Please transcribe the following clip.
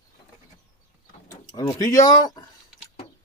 La nocilla.